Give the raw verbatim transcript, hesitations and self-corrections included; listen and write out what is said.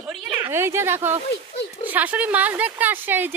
এই যে দেখো শাশুড়ি মাছ দেখতে আসছে, এই যে।